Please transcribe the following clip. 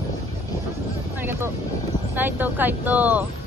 ありがとう。ライトカイト。